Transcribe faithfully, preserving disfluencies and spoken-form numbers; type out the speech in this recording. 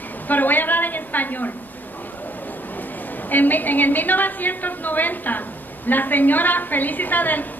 Pero voy a hablar en español. En, mi- en el mil novecientos noventa, la señora Felicita del